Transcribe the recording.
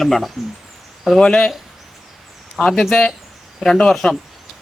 വേണം. അതുപോലെ ആദ്യത്തെ 2 വർഷം.